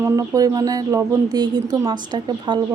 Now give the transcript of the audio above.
সামান্য পরিমাণে লবণ দিয়ে কিন্তু মাছটাকে ভালোভাবে।